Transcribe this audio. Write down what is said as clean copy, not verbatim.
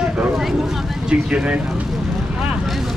静静的。